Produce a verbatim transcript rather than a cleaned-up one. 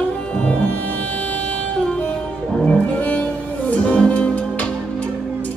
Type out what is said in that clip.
(no speech)